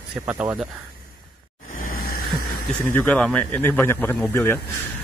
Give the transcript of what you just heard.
Siapa tahu ada. Di sini juga rame. Ini banyak banget mobil ya.